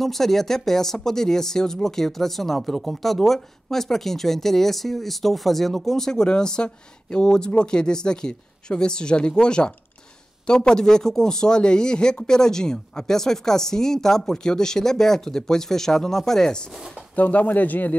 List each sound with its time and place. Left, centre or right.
0.0 s speech: centre
17.1 s speech: left